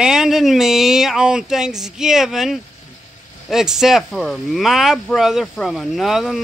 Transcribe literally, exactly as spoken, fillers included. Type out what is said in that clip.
Abandoned me on Thanksgiving, except for my brother from another.